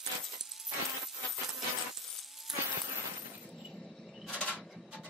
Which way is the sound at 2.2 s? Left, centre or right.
Centre.